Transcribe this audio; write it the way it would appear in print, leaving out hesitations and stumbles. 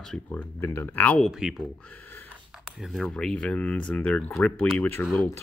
People have been done. Owl people. And they're ravens, and they're Grippli, which are little